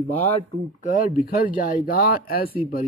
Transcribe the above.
परिवार टूटकर बिखर जाएगा। ऐसी।